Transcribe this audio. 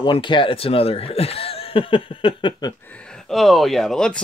One cat, it's another. Oh, yeah, but let's